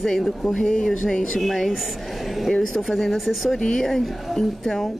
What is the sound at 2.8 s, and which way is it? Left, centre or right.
Speech, centre.